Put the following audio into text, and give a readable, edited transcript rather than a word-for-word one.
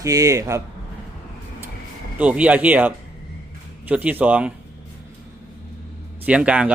ครับ ตู้ PRK ครับ ชุดที่สอง เสียงกลาง